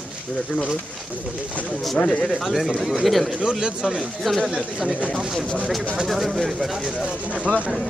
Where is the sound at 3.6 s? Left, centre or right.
Centre.